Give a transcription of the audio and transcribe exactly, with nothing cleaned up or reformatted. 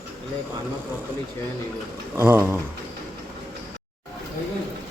એટલે પાનમાં પ્રોપરલી છે નહીં. હા હા.